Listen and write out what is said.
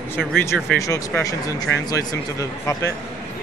So it reads your facial expressions and translates them to the puppet?